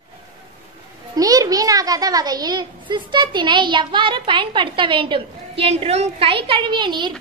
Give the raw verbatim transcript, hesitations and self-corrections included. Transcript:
நீர் வீணாகாத வகையில் சிஸ்டத்தினை எவ்வாறு பயன்படுத்த வேண்டும் என்றும் கை கழுவிய நீர்.